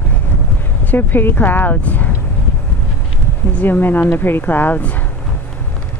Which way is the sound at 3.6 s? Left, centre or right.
Left.